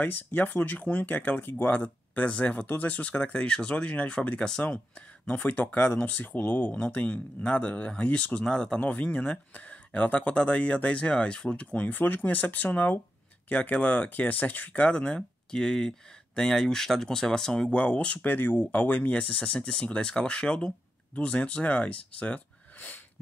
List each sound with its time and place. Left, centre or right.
0.3 s speech: left
6.7 s speech: left
8.5 s speech: centre
8.7 s speech: left; by 17.6 s centre
17.6 s speech: left
18.2 s speech: left
19.2 s speech: left